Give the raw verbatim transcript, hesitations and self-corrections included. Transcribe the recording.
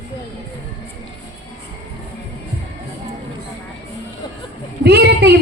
வீரத்தையும்.